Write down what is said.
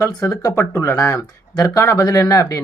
செதுக்கப்பட்டுள்ளன? இதற்கான பதில் என்ன அப்படின்னா